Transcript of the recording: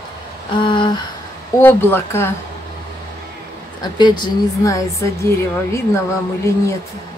Облако. Опять же, не знаю, из-за дерева видно вам или нет.